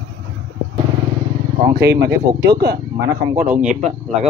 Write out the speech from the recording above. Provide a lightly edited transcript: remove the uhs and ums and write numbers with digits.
Còn khi mà cái phuộc trước á, mà nó không có độ nhịp á, là cái.